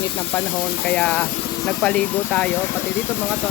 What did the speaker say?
Init ng panahon kaya nagpaligo tayo. Pati dito mga tol.